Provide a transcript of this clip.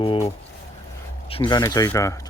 중간에 저희가